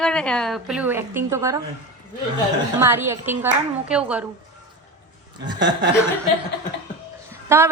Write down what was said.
પેલું એક્ટિંગ તો કરો, મારી એક્ટિંગ કરો ને, હું કેવું કરું? તમારે.